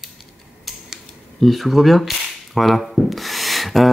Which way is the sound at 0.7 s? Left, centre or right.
Centre.